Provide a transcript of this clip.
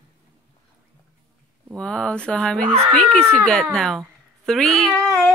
Wow, so how many Spinkies you got now? 3.